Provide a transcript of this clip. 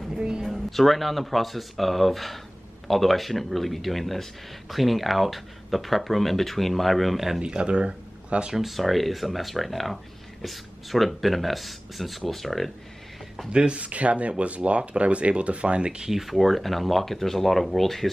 3. So right now I'm in the process of, although I shouldn't really be doing this, cleaning out the prep room in between my room and the other classroom. Sorry, it's a mess right now. It's sort of been a mess since school started. This cabinet was locked, but I was able to find the key for it and unlock it. There's a lot of world